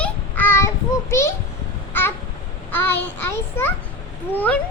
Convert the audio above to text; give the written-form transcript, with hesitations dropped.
আর ফুপি আর আইসা বোন।